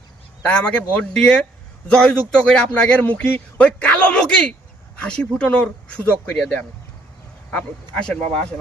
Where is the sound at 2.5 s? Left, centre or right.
Centre.